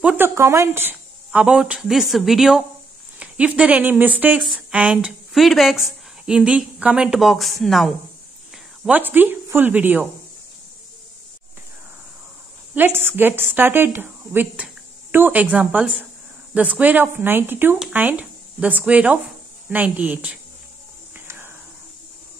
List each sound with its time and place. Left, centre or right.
0.2 s speech: right
1.3 s a sound: centre
1.8 s a woman's voice: centre; by 4.4 s right
4.4 s a sound: centre
4.9 s a woman's voice: centre
8.8 s a woman's voice: right
12.7 s a woman's voice: right